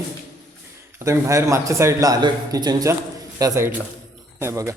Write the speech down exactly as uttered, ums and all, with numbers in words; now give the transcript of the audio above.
आता मी बाहेर मागच्या साईडला आलो आहे किचनच्या त्या साईडला. हे बघा.